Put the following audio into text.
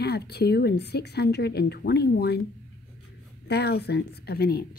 I have 2 and 621 thousandths of an inch.